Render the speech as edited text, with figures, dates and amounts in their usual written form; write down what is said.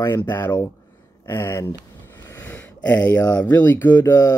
Battle, and a really good